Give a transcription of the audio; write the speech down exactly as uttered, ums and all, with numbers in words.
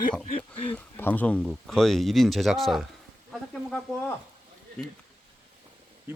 방, 방송국 거의 일 인 제작사야. 다섯 개만 갖고 와.